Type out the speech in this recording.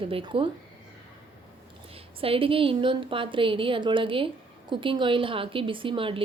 ಬೇಕು. ಸೈಡಿಗೆ ಇನ್ನೊಂದು ಪಾತ್ರೆ ಇಡಿ, ಅದರೊಳಗೆ ಕುಕ್ಕಿಂಗ್ ಆಯಿಲ್ ಹಾಕಿ ಬಿಸಿ ಮಾಡಲಿಕ್ಕೆ.